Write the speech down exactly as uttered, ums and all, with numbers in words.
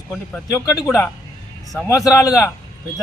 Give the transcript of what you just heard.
ప్రతి ఒక్కటి కూడా సంవత్సరాలుగా. పెద్ద.